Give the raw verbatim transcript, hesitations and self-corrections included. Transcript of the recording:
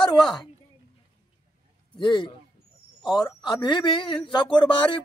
हुआ जी। और अभी भी इन सकुरबारी।